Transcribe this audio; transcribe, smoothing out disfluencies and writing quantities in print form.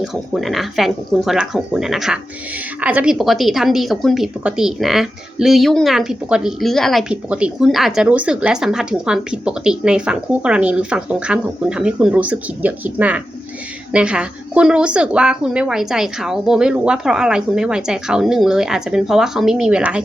ของคุณนะแฟนของคุณคนรักของคุณนะคะ อาจจะผิดปกติทำดีกับคุณผิดปกตินะหรือยุ่งงานผิดปกติหรืออะไรผิดปกติ คุณอาจจะรู้สึกและสัมผัสถึงความผิดปกติในฝั่งคู่กรณีหรือฝั่งตรงข้ามของคุณทำให้คุณรู้สึกคิดเยอะคิดมาก นะคะ คุณรู้สึกว่าคุณไม่ไว้ใจเขาโบไม่รู้ว่าเพราะอะไรคุณไม่ไว้ใจเขาหนึ่งเลย อาจจะเป็นเพราะว่าเขาไม่มีเวลาให้